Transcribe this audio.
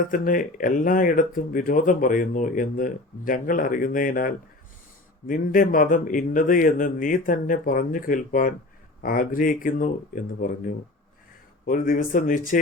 ത്തിന് എല്ലായിടത്തും വിരോധം പറയുന്നു എന്ന് ഞങ്ങൾ അറിയുന്നതിനാൽ നിന്റെ മതം ഇന്നത് എന്ന് നീ തന്നെ പറഞ്ഞു കേൾപ്പാൻ ആഗ്രഹിക്കുന്നു എന്ന് പറഞ്ഞു. ഒരു ദിവസം.